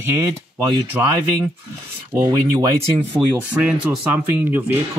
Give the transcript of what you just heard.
Head while you're driving or when you're waiting for your friends or something in your vehicle.